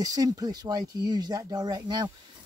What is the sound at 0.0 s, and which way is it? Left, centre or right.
Speech, centre.